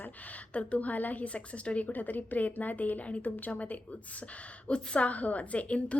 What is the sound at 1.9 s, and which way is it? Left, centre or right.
A woman's voice, left.